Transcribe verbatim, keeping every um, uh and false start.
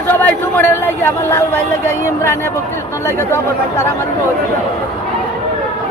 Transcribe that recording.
সবাই সুমনের লাগে, আমার লাল ভাই লাগে, ইমরান এবং কৃষ্ণ লাগে দোয়া করবেন, তারা আমার সহযোগিতা করতেছে।